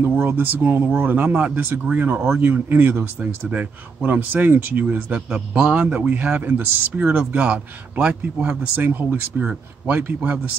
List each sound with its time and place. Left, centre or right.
0.0 s speech: right
5.3 s speech: centre